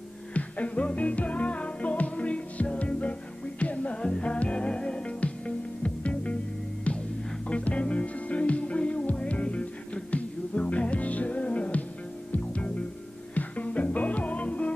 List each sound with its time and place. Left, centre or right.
0.3 s music: left
7.4 s music: left